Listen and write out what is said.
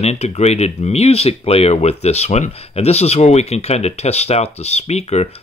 An integrated music player with this one, and this is where we can kind of test out the speaker.